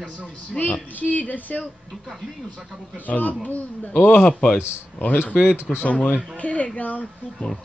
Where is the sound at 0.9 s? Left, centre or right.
Left.